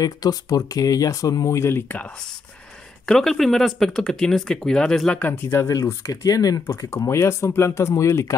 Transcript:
Porque ellas son muy delicadas. Creo que el primer aspecto que tienes que cuidar es la cantidad de luz que tienen, porque como ellas son plantas muy delicadas,